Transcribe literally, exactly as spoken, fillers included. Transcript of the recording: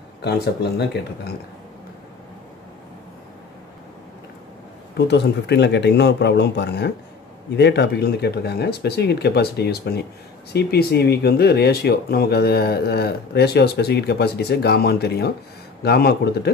கான்செப்ட்லேருந்து தான் கேட்டிருக்காங்க. Two thousand ஃபிஃப்டீனில் கேட்ட இன்னொரு ப்ராப்ளம் பாருங்கள். இதே டாப்பிக்லேருந்து கேட்டிருக்காங்க. Specific capacity use பண்ணி சிபிசிவிக்கு வந்து ரேஷியோ நமக்கு அது ratio specific கெப்பாசிட்டிஸே காமான்னு தெரியும். காமா கொடுத்துட்டு.